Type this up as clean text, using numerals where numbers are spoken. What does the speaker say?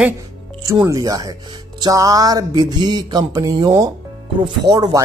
चुन लिया है। 4 विधि कंपनियों क्रोफोर्ड।